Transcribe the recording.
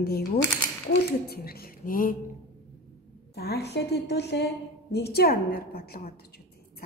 Дээгүүр гүйлгэж цэвэрлэх нэ. За, эхлээд хэдүүлээ нэгжийн орон дээр бодлого бодож үзье.